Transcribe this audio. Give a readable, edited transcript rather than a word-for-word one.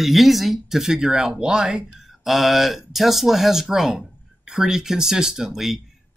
Easy to figure out why. Tesla has grown pretty consistently.